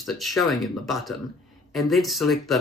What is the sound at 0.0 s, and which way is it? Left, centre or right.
Speech, centre.